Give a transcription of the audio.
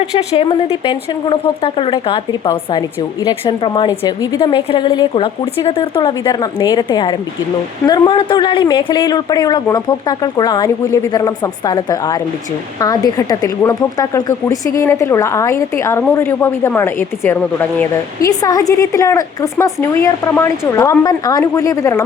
സുരക്ഷാ ക്ഷേമനിധി പെൻഷൻ ഗുണഭോക്താക്കളുടെ കാത്തിരിപ്പ് അവസാനിച്ചു. ഇലക്ഷൻ പ്രമാണിച്ച് വിവിധ മേഖലകളിലേക്കുള്ള കുടിശ്ശിക തീർത്തുള്ള വിതരണം നേരത്തെ ആരംഭിക്കുന്നു. നിർമ്മാണ തൊഴിലാളി മേഖലയിലുൾപ്പെടെയുള്ള ഗുണഭോക്താക്കൾക്കുള്ള ആനുകൂല്യ വിതരണം സംസ്ഥാനത്ത് ആരംഭിച്ചു. ആദ്യഘട്ടത്തിൽ ഗുണഭോക്താക്കൾക്ക് കുടിശ്ശിക ഇനത്തിലുള്ള 1600 രൂപ വീതമാണ് എത്തിച്ചേർന്നു തുടങ്ങിയത്. ഈ സാഹചര്യത്തിലാണ് Christmas, new year പ്രമാണിച്ചുള്ള വമ്പൻ ആനുകൂല്യ വിതരണം.